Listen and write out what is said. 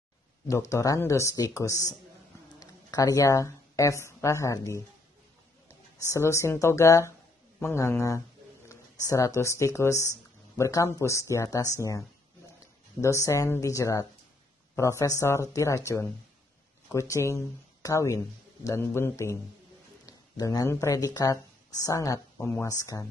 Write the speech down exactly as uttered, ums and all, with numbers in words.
Doktorandus Tikus, karya F. Rahardi. Selusin toga menganga, seratus tikus berkampus di atasnya. Dosen dijerat, profesor diracun, kucing kawin dan bunting, dengan predikat sangat memuaskan.